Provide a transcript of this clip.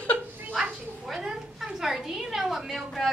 Watching for them? I'm sorry, do you know what milk